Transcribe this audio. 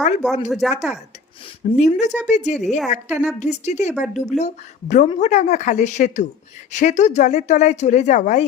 বন্ধ যাতায়াত। নিম্নচাপের জেরে একটানা বৃষ্টিতে এবার ডুবল ব্রহ্মডাঙ্গা খালের সেতু। সেতু জলের তলায় চলে যাওয়ায়।